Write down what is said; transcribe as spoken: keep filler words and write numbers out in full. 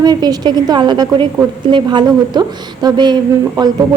পেস্টটা কিন্তু আলাদা করে করলে ভালো হতো, তবে অল্প।